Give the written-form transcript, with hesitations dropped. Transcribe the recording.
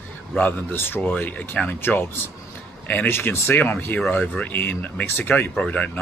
rather than destroy accounting jobs. And as you can see, I'm here over in Mexico. You probably don't know.